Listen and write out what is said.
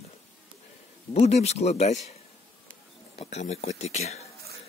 Будем складать. Пока мы, котики.